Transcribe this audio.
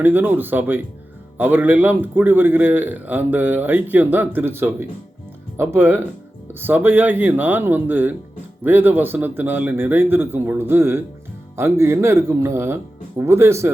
மனிதனும் ஒரு சபை. அவர்களெல்லாம் கூடி வருகிற அந்த ஐக்கியம்தான் திருச்சபை. அப்போ சபையாகிய நான் வேத வசனத்தினாலே நிறைந்திருக்கும் பொழுது அங்கு என்ன இருக்கும்னா, உபதேச.